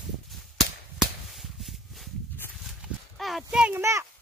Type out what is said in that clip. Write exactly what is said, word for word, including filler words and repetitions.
Ah, dang, I'm out.